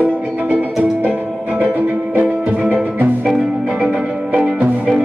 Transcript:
(no speech)